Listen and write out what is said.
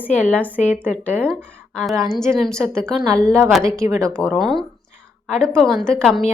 எல்லாம் சேர்த்துட்டு ஒரு 5 நிமிஷத்துக்கு நல்லா வதக்கி விட போகிறோம். அடுப்பை வந்து கம்மியாக.